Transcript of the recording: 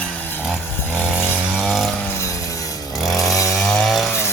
(no speech)